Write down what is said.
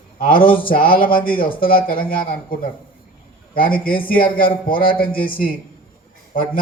ఆ రోజు చాలామంది ఇది వస్తుందా తెలంగాణ అనుకున్నారు. కానీ కేసీఆర్ గారు పోరాటం చేసి 14.